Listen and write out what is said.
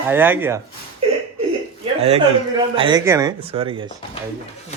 അയാഗിയാ, അയാഗി, അയാഗിയാണ്. Sorry cash.